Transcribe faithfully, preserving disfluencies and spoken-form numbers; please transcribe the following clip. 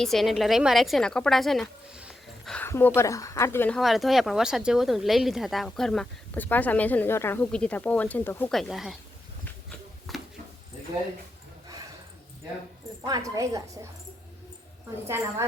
છે ને એટલે રહીમાં રાખશે ને કપડાં છે ને બપોર આરતીબેન સવારે ધોયા, પણ વરસાદ જેવો હતો ને લઈ લીધા હતા ઘરમાં. પછી પાછા મેં છે ને જોટાણ સૂકી દીધા, પવન છે ને તો સુકાઈ જાય. પાંચ વાગ્યા છે અને ચાના.